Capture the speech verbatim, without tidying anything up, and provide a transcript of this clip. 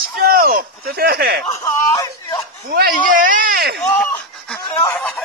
쇼! 어차피! 뭐야, 이게!